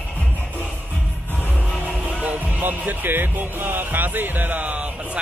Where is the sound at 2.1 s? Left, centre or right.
Right.